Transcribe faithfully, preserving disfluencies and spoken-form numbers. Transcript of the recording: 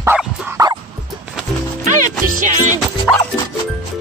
I have to shine.